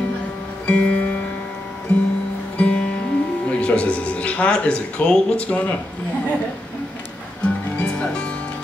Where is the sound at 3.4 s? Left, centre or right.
Centre.